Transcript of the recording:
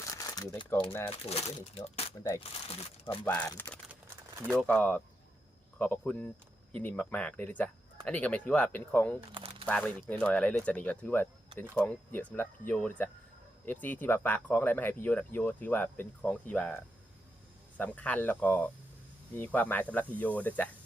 อยู่ในกล่องหน้าถ้วยด้วยนี่เนาะมันได้กลิ่นความหวาน พี่โยก็ ขอบพระคุณพี่นิ่มมากๆเลยนะจ๊ะอันนี้ก็ไม่ถือว่าเป็นของฝากเล็กๆน้อยๆอะไรเลยจ้ะนี่ก็ถือว่าเป็นของเยอะสำหรับพี่โยนะจ๊ะ FC ที่แบบฝากของอะไรมาให้พี่โยนะพี่โยถือว่าเป็นของที่ว่า สำคัญแล้วก็ มีความหมายสำหรับพี่โยด้วยจ้ะ